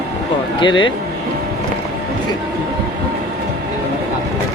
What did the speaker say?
কে রে?